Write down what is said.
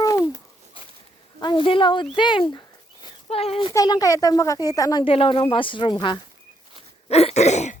Ang dilaw din. Ay, kailan kaya tayo makakita ng dilaw ng mushroom, ha?